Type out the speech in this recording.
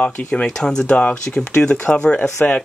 You can make tons of docks. You can do the cover effect.